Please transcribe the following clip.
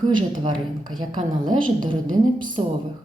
Хижа тваринка, яка належить до родини псових.